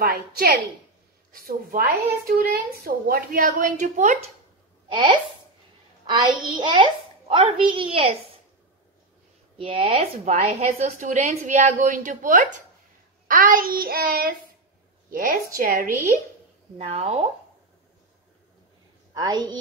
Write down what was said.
Y, cherry. So Y hai students, so what we are going to put? S, IES or VES? Yes, Y hai, so students we are going to put IES. Yes, cherry. Now